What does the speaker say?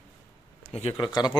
మీకు ఇక్కడ కనప.